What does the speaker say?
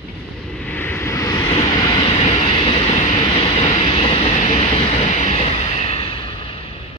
(no speech)